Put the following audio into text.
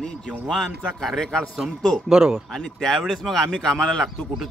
आणि जेव्हा आमचा कार्यकाळ संपतो आणि त्यावेळेस मग आम्ही कामाला लागतो कुठं.